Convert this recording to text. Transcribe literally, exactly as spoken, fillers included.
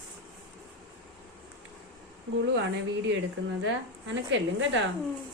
ഗുളുവാണ് video എടുക്കുന്നത്. അനക്കല്ലും കേട്ടോ.